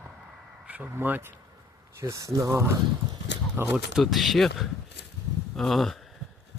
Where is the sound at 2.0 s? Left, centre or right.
Right.